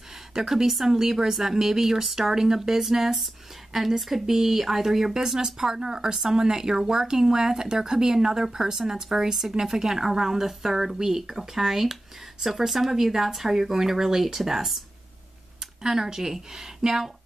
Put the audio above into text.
There could be some Libras that maybe you're starting a business, and this could be either your business partner or someone that you're working with. There could be another person that's very significant around the third week, okay? So for some of you, that's how you're going to relate to this energy. Now,